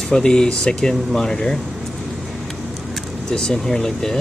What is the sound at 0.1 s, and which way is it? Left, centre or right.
Speech, centre.